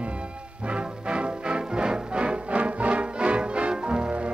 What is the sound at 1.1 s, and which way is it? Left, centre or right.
Music, right.